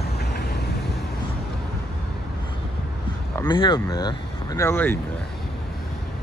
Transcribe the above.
I'm here, man. I'm in LA, man.